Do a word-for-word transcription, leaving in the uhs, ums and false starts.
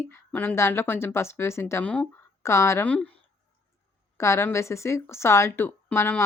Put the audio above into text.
మనం దాంట్లో కొంచెం పసుపు వేసింటాము. కారం కారం వేసేసి సాల్ట్ మనం.